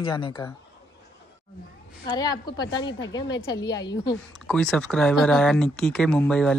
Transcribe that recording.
जाने का। अरे आपको पता नहीं था क्या मैं चली आई हूँ? कोई सब्सक्राइबर आया निक्की के मुंबई वाले।